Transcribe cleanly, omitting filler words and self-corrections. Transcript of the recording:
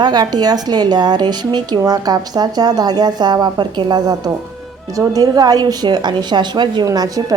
गाठी असलेल्या रेशमी किंवा कापसाच्या धाग्याचा वापर केला जातो, जो दीर्घ आयुष्य आणि शाश्वत जीवनाचे.